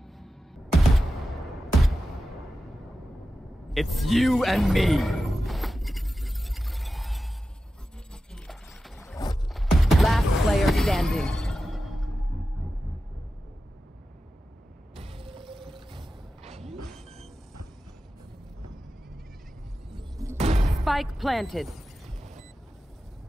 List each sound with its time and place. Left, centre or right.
0.7 s a sound: centre
3.7 s speech: centre
4.1 s music: centre
8.3 s wild animals: centre
9.5 s a sound: centre
15.0 s mechanisms: centre
15.7 s music: centre
20.0 s music: centre
20.8 s music: centre